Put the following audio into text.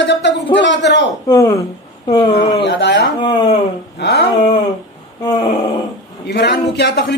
जब तक उसको जलाते रहो। याद आया? हाँ? इमरान को क्या तकलीफ?